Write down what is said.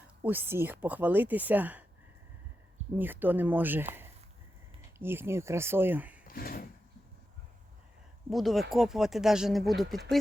Усіх похвалитися ніхто не може їхньою красою. Буду викопувати, навіть не буду підписувати.